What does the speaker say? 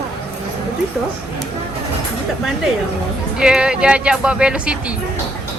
Betul tak? Dia tak pandai lah. Dia ajak buat velocity.